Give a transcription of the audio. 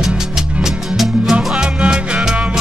La Habana.